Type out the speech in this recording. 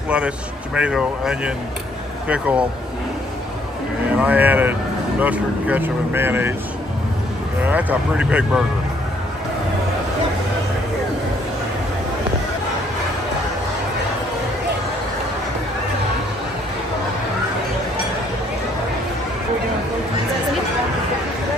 Lettuce, tomato, onion, pickle, and I added mustard, ketchup, and mayonnaise. Yeah, that's a pretty big burger.